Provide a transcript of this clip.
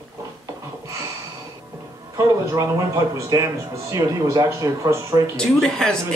Cartilage around the windpipe was damaged, but COD was actually a crushed trachea. Dude has